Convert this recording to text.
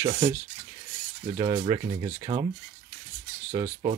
Shows the day of reckoning has come. So Spot.